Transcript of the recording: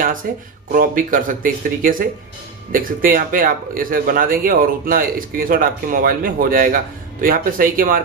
यहाँ से क्रॉप भी कर सकते हैं इस तरीके से। देख सकते हैं यहाँ पे आप ऐसे बना देंगे और उतना स्क्रीनशॉट आपके मोबाइल में हो जाएगा। तो यहाँ पे सही के मार्क।